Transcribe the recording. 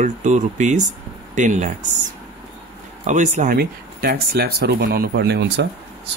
To rupees 10 lakhs. अब यसलाई हामी ट्याक्स स्ल्याब्सहरू बनाउनु पर्ने हुन्छ।